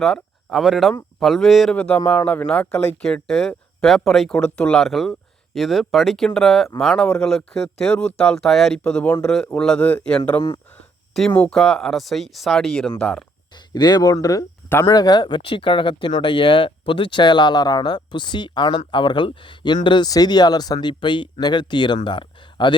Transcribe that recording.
அவரிடம் பல்வேறு விதமான வினாக்களை கேட்டு பேப்பரை கொடுத்துள்ளார்கள். இது படிக்கின்ற மாணவர்களுக்கு தேர்வுத்தாள் தயாரிப்பது போன்று உள்ளது என்றும் திமுக அரசை சாடியிருந்தார். இதேபோன்று தமிழக வெற்றி கழகத்தினுடைய பொதுச் செயலாளரான புஸ்ஸி ஆனந்த் அவர்கள் இன்று செய்தியாளர் சந்திப்பை நிகழ்த்தியிருந்தார். அதே.